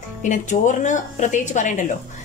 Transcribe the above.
പിന്നെ ചോറിന് പ്രത്യേകിച്ച് പറയണ്ടല്ലോ.